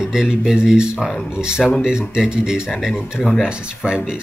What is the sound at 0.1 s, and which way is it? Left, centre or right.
Speech, centre.